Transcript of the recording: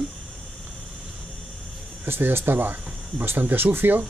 Este ya estaba bastante sucio.